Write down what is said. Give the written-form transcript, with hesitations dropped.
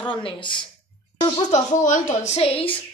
Marrones. Hemos puesto a fuego alto al 6.